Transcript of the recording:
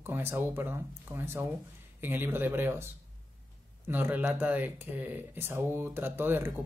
Con Esaú, perdón, con Esaú en el libro de Hebreos. Nos relata de que Esaú trató de recuperar.